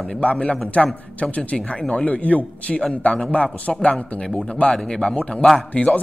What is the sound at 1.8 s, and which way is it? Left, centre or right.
Speech, left.